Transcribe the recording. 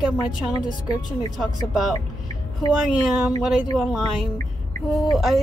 At my channel description, it talks about who I am, what I do online, who I